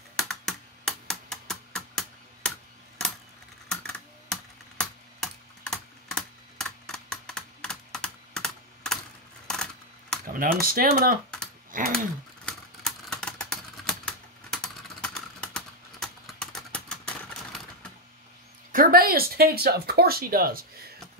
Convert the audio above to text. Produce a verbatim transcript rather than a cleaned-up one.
Coming down to stamina. Kerbeus takes, of course he does.